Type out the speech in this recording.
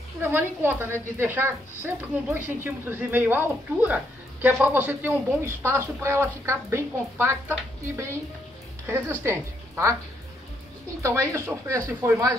Levando em conta, né, de deixar sempre com 2,5 centímetros a altura, que é para você ter um bom espaço para ela ficar bem compacta e bem resistente, tá? Então é isso, esse foi mais